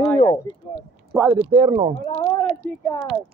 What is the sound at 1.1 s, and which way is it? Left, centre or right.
Speech, centre.